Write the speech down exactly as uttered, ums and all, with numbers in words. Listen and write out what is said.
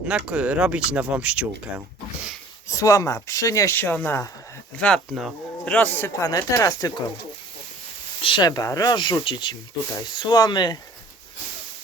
robić nową ściółkę. Słoma przyniesiona, wapno rozsypane. Teraz tylko trzeba rozrzucić im tutaj słomy.